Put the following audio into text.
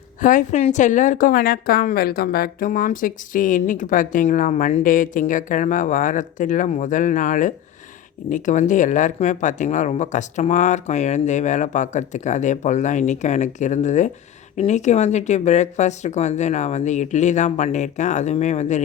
Hi friends, எல்லாருக்கும் வணக்கம். Welcome back to Mom 60. இன்றைக்கி பார்த்தீங்களா மண்டே, திங்கக்கிழமை, வாரத்தில் முதல் நாள். இன்றைக்கி வந்து எல்லாருக்குமே பார்த்திங்களா ரொம்ப கஷ்டமாக இருக்கும் எழுந்து வேலை பார்க்கறதுக்கு. அதே போல் தான் இன்றைக்கும் எனக்கு இருந்தது. இன்றைக்கி வந்துட்டு பிரேக்ஃபாஸ்ட்டுக்கு வந்து நான் வந்து இட்லி தான் பண்ணியிருக்கேன். அதுவுமே வந்து.